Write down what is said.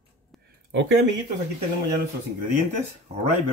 Ok, amiguitos, aquí tenemos ya nuestros ingredientes. Alright.